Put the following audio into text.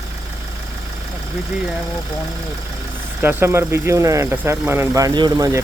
Busy है वो, phone ही नहीं उठता। కస్టమర్ బిజీ ఉన్నాడంట సార్, మనం బండి చూడమని.